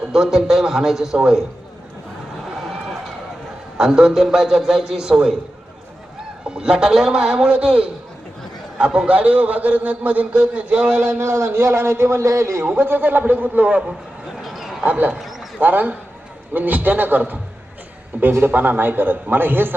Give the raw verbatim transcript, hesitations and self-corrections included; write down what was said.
दोन तीन टाइम हाणायची सवय आहे. आणि दोन तीन बायच्यात जायची सवय आहे. लटकलेलं मायामुळे ते आपण गाडी उभा करीत नाहीत, मधीन करीत नाही, जेवायला मिळाला आणि याला नाही ते म्हणले आली उगाच याच्या लफडीत गुतलो हो आपण आपला. कारण मी निष्ठेनं करतो, बेगडेपणा नाही करत. मला हे.